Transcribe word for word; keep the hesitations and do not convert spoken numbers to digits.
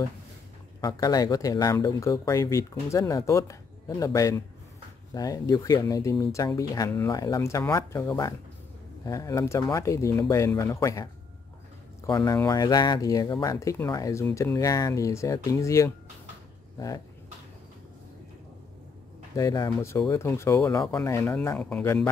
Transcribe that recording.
Hoặc cái này có thể làm động cơ quay vịt cũng rất là tốt, rất là bền. Đấy, điều khiển này thì mình trang bị hẳn loại năm trăm oát cho các bạn. Đấy, năm trăm oát ấy thì nó bền và nó khỏe. Còn là ngoài ra thì các bạn thích loại dùng chân ga thì sẽ tính riêng. Đấy. Đây là một số cái thông số của nó. Con này nó nặng khoảng gần ba.